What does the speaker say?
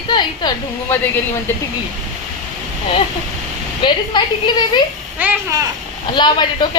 इथं इथं ढुंगूमध्ये गेली म्हणते टिकली. Where is my टिकली baby? लाव माझ्या डोक्यात.